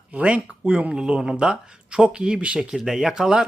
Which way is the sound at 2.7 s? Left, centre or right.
Centre.